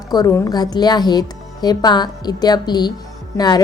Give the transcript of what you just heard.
करून घातले आहेत. हे पहा, इथे आपली नारळ.